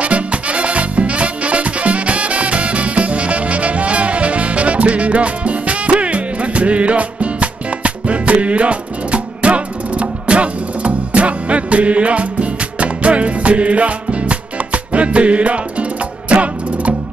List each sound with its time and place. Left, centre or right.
0.0 s music: right